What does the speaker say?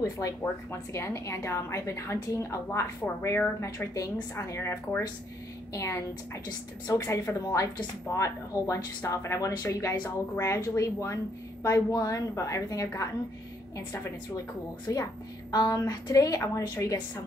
With like work once again, and I've been hunting a lot for rare Metroid things on the internet, of course, and I'm so excited for them all. I've just bought a whole bunch of stuff, and I want to show you guys all gradually, one by one, about everything I've gotten and stuff, and it's really cool. So yeah, today I want to show you guys some